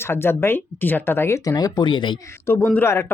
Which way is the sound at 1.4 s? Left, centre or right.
Left.